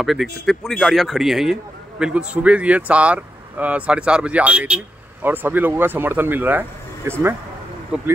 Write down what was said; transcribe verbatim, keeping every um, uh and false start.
पे देख सकते हैं पूरी गाड़ियाँ खड़ी हैं। ये बिल्कुल सुबह ये चार साढ़े चार बजे आ गए थे और सभी लोगों का समर्थन मिल रहा है इसमें। तो प्लीज़।